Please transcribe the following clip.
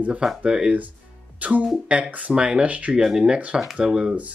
The factor is 2x minus 3, and the next factor will